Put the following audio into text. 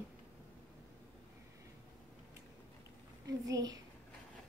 Z.